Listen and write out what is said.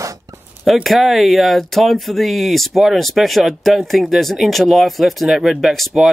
Okay, time for the spider inspection. I don't think there's an inch of life left in that redback spider.